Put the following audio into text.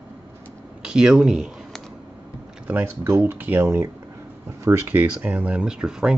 Keone. Got the nice gold Keone, the first case, and then Mr. Frank